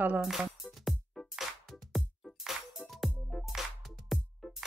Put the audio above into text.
Kalın.